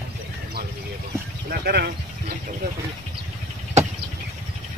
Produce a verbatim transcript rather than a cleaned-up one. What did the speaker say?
ना करा।